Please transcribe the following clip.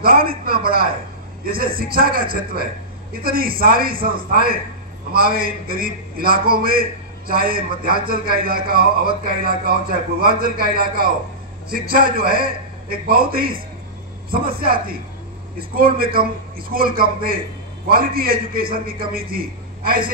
योगदान इतना बड़ा है, जैसे शिक्षा का क्षेत्र है, इतनी सारी संस्थाएं हमारे इन गरीब इलाकों में, चाहे मध्यांचल का इलाका हो, अवध का इलाका हो, चाहे पूर्वांचल का इलाका हो, शिक्षा जो है एक बहुत ही समस्या थी। स्कूल कम थे, क्वालिटी एजुकेशन की कमी थी। ऐसे।